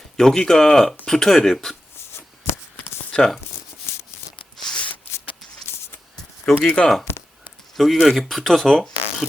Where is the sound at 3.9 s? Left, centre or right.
Left.